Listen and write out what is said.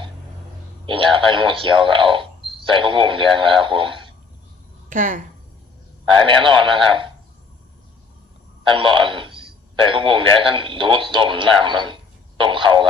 เป็นหญ้าไผ่หัวเขียวก็เอาใส่ผักบุ้งแดงนะครับผม ค่ะ หายแน่นอนนะครับ ท่านบอกใส่ผักบุ้งแดงท่านดูต้มน้ำมันต้มเขา